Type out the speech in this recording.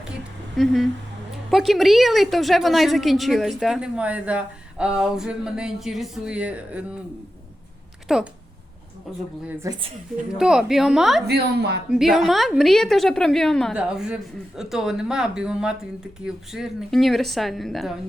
Накидку. Угу. Поки мріяли, то вже вона і закінчилась, да? Накидки немає, да. А вже мене інтересує, Хто? Забула, як звати. Хто? Біомат? Біомат. Біомат? Мрієте вже про біомат. Да, вже того немає, а біомат він такий обширний. Універсальний, да. Да.